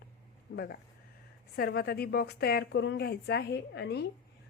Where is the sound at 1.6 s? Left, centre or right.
Left.